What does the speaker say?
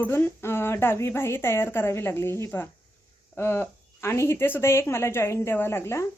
जोडून डावी बाही तयार करावी लागली. ही पहा, आणि इथे सुद्धा एक मला जॉईंट द्यावा लागला.